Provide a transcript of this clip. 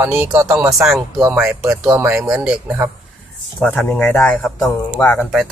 อนนี้ก็ต้องมาสร้างตัวใหม่เปิดตัวใหม่เหมือนเด็กนะครับ ก็ทำยังไงได้ครับต้องว่ากันไป